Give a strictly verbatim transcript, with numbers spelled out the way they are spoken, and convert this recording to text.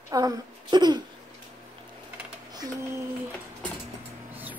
Um, he